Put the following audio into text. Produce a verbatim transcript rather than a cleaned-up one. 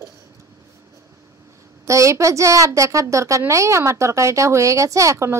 তো এই পর্যায়ে আর দেখার দরকার নাই, আমার তরকারিটা হয়ে গেছে। এখন।